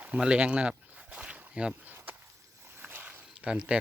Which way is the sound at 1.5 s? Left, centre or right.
Right.